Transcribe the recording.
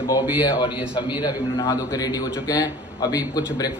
बॉबी है और ये समीर है। अभी हम लोग नहा धो के रेडी हो चुके हैं। अभी कुछ ब्रेकफास्ट।